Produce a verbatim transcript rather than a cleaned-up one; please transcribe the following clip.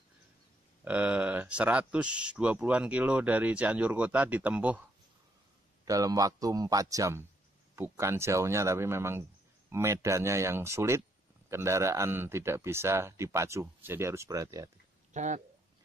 Eh, seratus dua puluhan kilo dari Cianjur kota ditempuh dalam waktu empat jam. Bukan jauhnya, tapi memang medannya yang sulit, kendaraan tidak bisa dipacu, jadi harus berhati-hati.